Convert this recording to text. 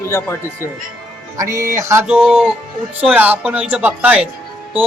तुझ्या पाठीशी आहे. आणि हा जो उत्सव आहे आपण इथं बघतायत तो.